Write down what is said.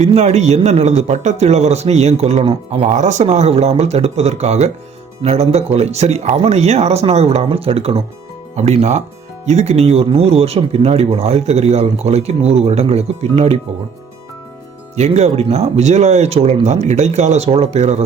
பின்னாடி என்ன நடந்தது? பட்டத்து இளவரசனை ஏன் கொல்லணும்? அவன் அரசனாக விடாமல் தடுப்பதற்காக நடந்த கொலை. சரி, அவனை ஏன் அரசனாக விடாமல் தடுக்கணும் அப்படின்னா, இதுக்கு நீங்கள் ஒரு 100 வருஷம் பின்னாடி போகணும். ஆதித்த கரிகாலன் கொலைக்கு 100 வருடங்களுக்கு பின்னாடி போகணும். எங்க அப்படின்னா, விஜயாலய சோழன் தான் இடைக்கால சோழ பேரரசு.